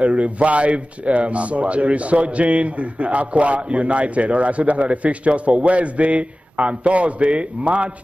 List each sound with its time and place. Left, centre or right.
0.0 s a man's voice: right